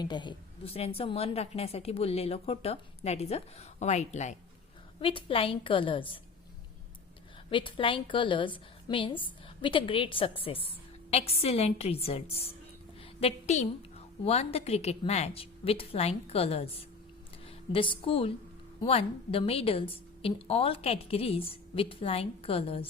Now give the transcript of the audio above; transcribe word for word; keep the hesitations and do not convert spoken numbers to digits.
आहे. दुसऱ्यांचं मन राखण्यासाठी बोललेलं खोटं, that is a white lie. With flying colours. With flying colours means with a great success, excellent results. The team won the cricket match with flying colours. The school won the medals in all categories with flying colours.